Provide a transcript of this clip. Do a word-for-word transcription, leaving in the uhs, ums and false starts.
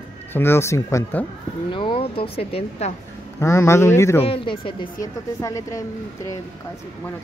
Son de doscientos cincuenta. No, doscientos setenta. Ah, más de un litro. El de setecientos te sale tres, tres, casi, bueno,